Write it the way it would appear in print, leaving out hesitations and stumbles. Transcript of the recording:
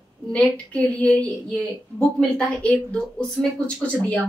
Net के लिए ये बुक मिलता है एक दो, उसमें कुछ कुछ दिया।